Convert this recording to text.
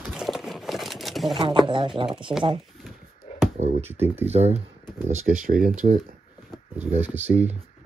Leave a comment down below if you know what the shoes are or what you think these are. And let's get straight into it. As you guys can see,